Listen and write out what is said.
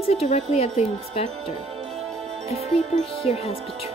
Directly at the inspector. If Reaper here has betrayed.